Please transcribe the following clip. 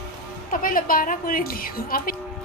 तपाईँलाई बाह्र कुरै दियो आफै।